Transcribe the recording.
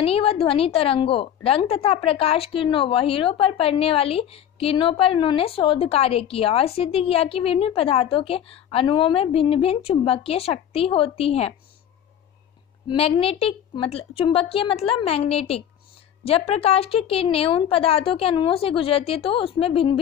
ध्वनि व ध्वनि तरंगों, रंग तथा प्रकाश किरणों व हीरों पर पड़ने वाली किरणों पर उन्होंने शोध कार्य किया और सिद्ध किया कि विभिन्न पदार्थों के अणुओं में भिन्न भिन्न चुंबकीय शक्ति होती है। मैग्नेटिक मतलब चुंबकीय मतलब मैग्नेटिक। जब प्रकाश की किरणें उन पदार्थों के अणुओं से गुजरती है तो उसमें भिन्न।